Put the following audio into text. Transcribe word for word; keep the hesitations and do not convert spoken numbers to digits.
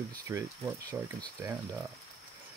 Street so I can stand up.